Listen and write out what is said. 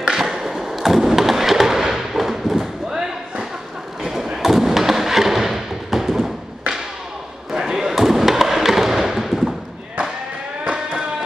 What?